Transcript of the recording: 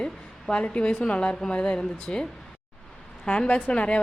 Quality வைஸும் நல்லா இருக்க மாதிரி தான் இருந்துச்சு. ஹேண்ட்பேக்ஸில் நிறையா.